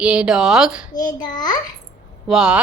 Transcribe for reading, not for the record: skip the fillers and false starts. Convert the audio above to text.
A dog A dog. Was.